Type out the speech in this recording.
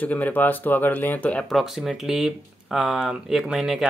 चुके मेरे पास, तो अगर लें तो अप्रॉक्सीमेटली एक महीने के।